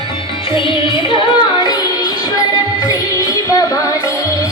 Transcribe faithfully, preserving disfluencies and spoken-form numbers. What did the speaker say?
Shri Bhavaneshwara Shri Bhavani.